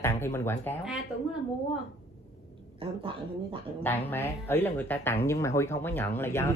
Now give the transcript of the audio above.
Tặng thì mình quảng cáo. À tưởng là mua. Không tặng, hình như tặng. Tặng mà, ý là người ta tặng nhưng mà Huy không có nhận là do.